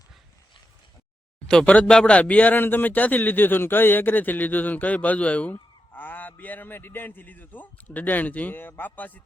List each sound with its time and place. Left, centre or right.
1.5 s speech: centre